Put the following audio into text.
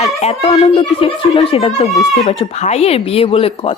আর এত আনন্দ কিসের ছিল সেটা তো বুঝতে পারছো, ভাইয়ের বিয়ে বলে কথা।